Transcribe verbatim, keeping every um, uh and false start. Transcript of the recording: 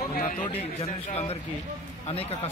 నా తోటి జర్నలిస్టులందరికీ అనేక.